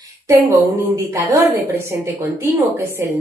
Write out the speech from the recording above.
Tengo un indicador de presente continuo que es el